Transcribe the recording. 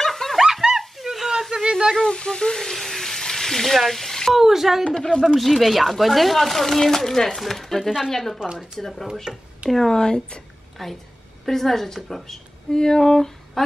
Pljunula sam je na ruku. Želim da probam žive jagode. A to nije, ne sme. Da ti dam jedno povrće da probaš. Jo, ajde. Ajde. Priznaš da će probaš. Jo.